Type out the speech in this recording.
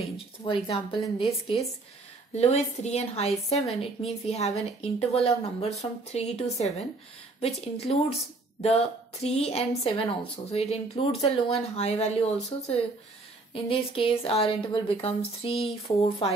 Range. So for example, in this case, low is 3 and high is 7. It means we have an interval of numbers from 3 to 7, which includes the 3 and 7 also. So it includes the low and high value also. So in this case, our interval becomes 3, 4, 5.